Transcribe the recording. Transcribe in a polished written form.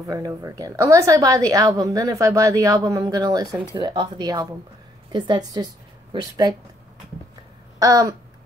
Over and over again. Unless I buy the album. Then if I buy the album, I'm going to listen to it off of the album. Because that's just respect.